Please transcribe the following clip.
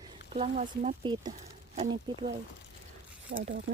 กำลังว่าสิมาปิด อันนี้ปิดไว้ เอาดอก